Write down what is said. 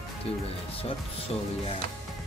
Tiêu đề sốt Soria.